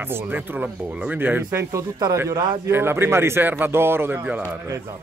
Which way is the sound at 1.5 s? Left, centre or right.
Right.